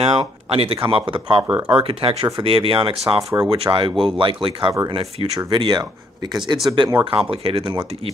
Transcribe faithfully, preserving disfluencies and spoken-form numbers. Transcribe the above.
Now, I need to come up with a proper architecture for the avionics software, which I will likely cover in a future video, because it's a bit more complicated than what the E